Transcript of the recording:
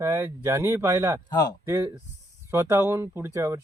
आहे, ज्यांनी पाहिला ते स्वतःहून पुढच्या वर्षी.